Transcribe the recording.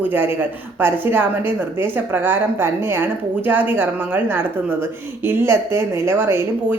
പൂജാരികൾ. പരശുരാമന്റെ നിർദ്ദേശപ്രകാരം തന്നെയാണ് പൂജാതി കർമ്മങ്ങൾ നടത്തുന്നത്. ഇല്ലത്തെ നിലവറയിലും പൂജ.